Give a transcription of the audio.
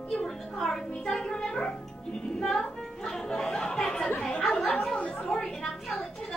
You were in the car with me, don't you remember? No? That's okay. I love telling the story, and I tell it to the